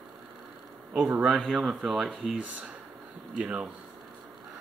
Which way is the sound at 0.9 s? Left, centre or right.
Centre.